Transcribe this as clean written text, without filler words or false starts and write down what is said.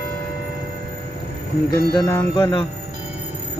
Ang ganda ng ano.